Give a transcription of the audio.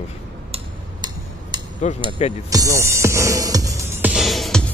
Тоже на 5 дБ.